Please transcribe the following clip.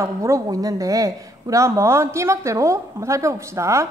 라고 물어보고 있는데 우리 한번 띠막대로 한번 살펴봅시다.